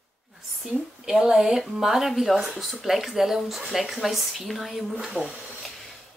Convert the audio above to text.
Assim, ela é maravilhosa. O suplex dela é um suplex mais fino, ai, é muito bom.